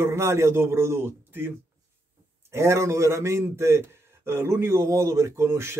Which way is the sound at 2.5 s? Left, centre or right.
Right.